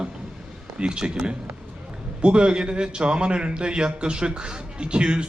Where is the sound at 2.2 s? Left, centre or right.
Right.